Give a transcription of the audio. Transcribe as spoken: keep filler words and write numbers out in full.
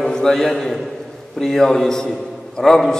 Воздаяние приял еси. Радуйся.